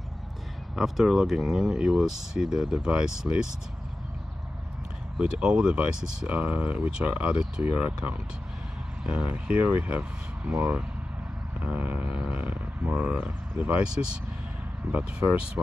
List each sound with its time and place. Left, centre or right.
0.7 s speech: centre
5.2 s speech: centre
7.6 s speech: right
14.9 s speech: right